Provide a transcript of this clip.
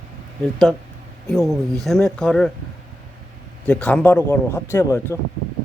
일단 이 세메카를 이제 간바로가로 합체해봐야죠.